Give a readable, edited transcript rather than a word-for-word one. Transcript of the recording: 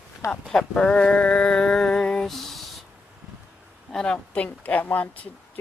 Hot peppers. I don't think I want to